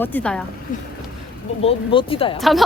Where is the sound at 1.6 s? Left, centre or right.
Centre.